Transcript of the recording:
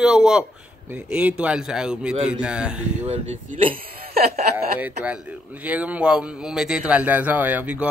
Yo, wow. Men etwal sa yo mete nan. Yo wè l defile. Ah, wè etwal. M cheri m wè ou mete etwal nan zòrèy ou, piga.